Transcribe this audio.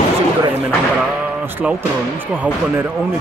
Ég meina hann bara slátrar honum, sko. Hákon er ónýtur.